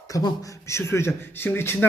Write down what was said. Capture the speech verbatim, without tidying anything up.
Tamam, bir şey söyleyeceğim. Şimdi içinden